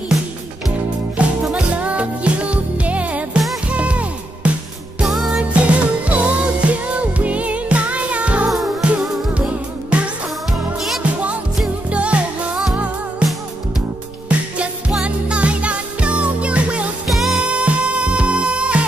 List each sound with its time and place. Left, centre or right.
0.7 s music: centre
5.0 s music: centre
5.4 s music: centre
14.9 s music: centre
17.1 s music: centre
17.4 s music: centre